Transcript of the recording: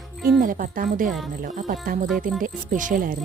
ഇന്നലെ പത്താമുദയമായിരുന്നല്ലോ. ആ പത്താമുദയത്തിന്റെ സ്പെഷ്യലായിരുന്നു.